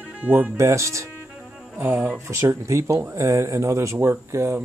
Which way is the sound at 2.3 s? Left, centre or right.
Right.